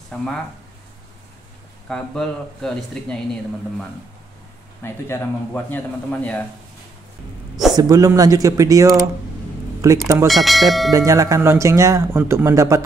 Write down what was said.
Sama kabel ke listriknya ini teman-teman. Nah, itu cara membuatnya teman-teman ya. Sebelum lanjut ke video, klik tombol subscribe dan nyalakan loncengnya untuk mendapatkan